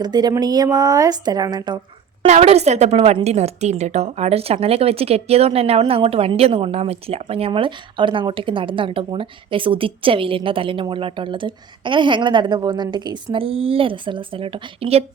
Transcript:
പ്രകൃതിരമണീയമായ സ്ഥലമാണ് കേട്ടോ. അവിടെ ഒരു സ്ഥലത്ത് നമ്മൾ വണ്ടി നിർത്തിയിട്ടുണ്ട് കേട്ടോ. അവിടെ ഒരു ചങ്ങലയൊക്കെ വെച്ച് കെട്ടിയതുകൊണ്ട് തന്നെ അവിടെ നിന്ന് അങ്ങോട്ട് വണ്ടിയൊന്നും കൊണ്ടുപോകാൻ പറ്റില്ല. അപ്പം നമ്മൾ അവിടെ നിന്ന് അങ്ങോട്ടേക്ക് നടന്നാണ് കേട്ടോ പോണത്. ഗൈസ്, ഉദിച്ച വെയിൽ എന്റെ തലേന്റെ മുകളിലാട്ടോ ഉള്ളത്. അങ്ങനെ ഞങ്ങൾ നടന്ന് പോകുന്നുണ്ട് ഗൈസ്. നല്ല രസമുള്ള സ്ഥലം കേട്ടോ. എനിക്ക്.